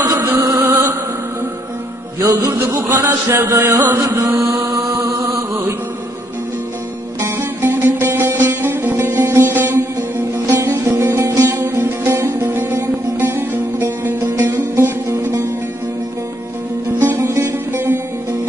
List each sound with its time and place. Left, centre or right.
0.0 s music: right
2.1 s music: right
7.2 s music: right
10.4 s music: right
11.0 s music: right
17.0 s music: right
17.7 s music: right